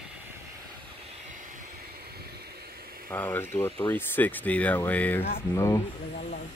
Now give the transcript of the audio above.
I always do a 360 that way. It's no.